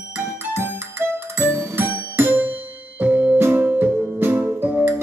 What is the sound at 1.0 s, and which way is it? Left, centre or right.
Music, right.